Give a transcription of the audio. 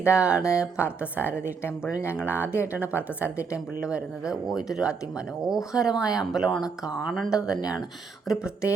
ഇതാണ് പാർത്ഥസാരഥി ടെമ്പിൾ. ഞങ്ങൾ ആദ്യമായിട്ടാണ് പാർത്ഥസാരഥി ടെമ്പിളിൽ വരുന്നത്. ഇതൊരു അതിമനോഹരമായ അമ്പലമാണ്, കാണേണ്ടത് തന്നെയാണ്. ഒരു പ്രത്യേക.